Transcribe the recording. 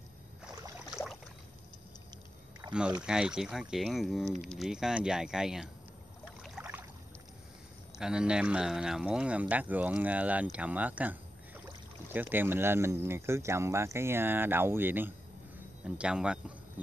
10 cây chỉ phát triển chỉ có vài cây à. Nên anh em mà nào muốn đất ruộng lên trồng ớt á, trước tiên mình lên mình cứ trồng ba cái đậu gì đi, mình trồng vào.